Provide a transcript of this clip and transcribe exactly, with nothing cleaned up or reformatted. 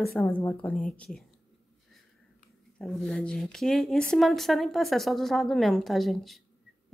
Passar mais uma colinha aqui. Tá grudadinho aqui. Em cima não precisa nem passar, é só dos lados mesmo, tá, gente?